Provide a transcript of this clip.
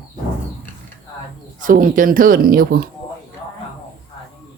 สูงจนเทินอยู่พู้น